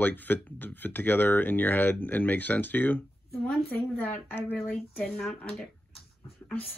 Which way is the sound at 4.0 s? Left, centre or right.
Left.